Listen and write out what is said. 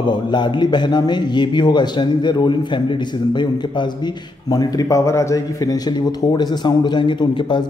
अब लाडली बहना में ये भी होगा, strengthening their role in family decision. भाई उनके पास भी मॉनेटरी पावर आ जाएगी, फाइनेंशियली वो थोड़े से साउंड हो जाएंगे तो उनके पास।